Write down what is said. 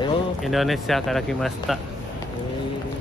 Indonesia から来ました。